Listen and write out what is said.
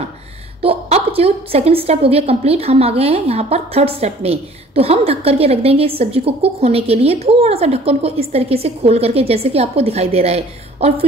तो अब जो सेकंड स्टेप हो गया कंप्लीट, हम आ गए हैं यहाँ पर थर्ड स्टेप में। तो हम ढक करके रख देंगे इस सब्जी को कुक होने के लिए, थोड़ा सा ढक्कन को इस तरीके से खोल करके, जैसे कि आपको दिखाई दे रहा है। और